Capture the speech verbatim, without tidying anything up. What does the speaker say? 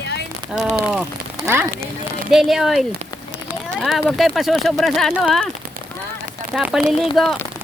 Oh. Ha? Daily oil. Ah, huwag kayo pasusobra sa ano ha. Sa paliligo.